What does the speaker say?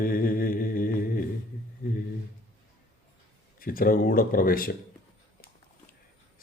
ചിത്രകൂടപ്രവേശം.